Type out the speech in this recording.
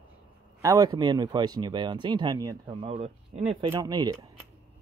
I recommend replacing your bearings anytime you get into a motor, even if they don't need it.